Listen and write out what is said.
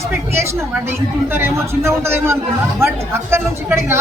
Expect చేసినాం, అంటే ఇంత ఉంటారేమో, చిన్న ఉంటుందేమో అనుకున్నా. బట్ అక్కడ నుంచి ఇక్కడికి.